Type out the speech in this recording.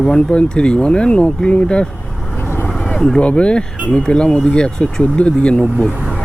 1.3 মানে 9 কিলোমিটার ড্রপে আমি পেলাম ওদিকে 114, এদিকে 90।